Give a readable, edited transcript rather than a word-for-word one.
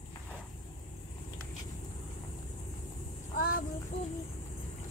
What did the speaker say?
아, 물고기.